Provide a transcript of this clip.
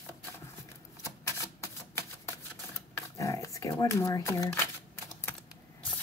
All right, let's get one more here.